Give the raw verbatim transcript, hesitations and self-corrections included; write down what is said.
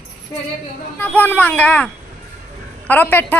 ना फोन मांगा। अरे पेठा।